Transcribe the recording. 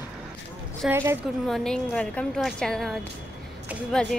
So hey guys, good morning, welcome to our channel. अभी बजे।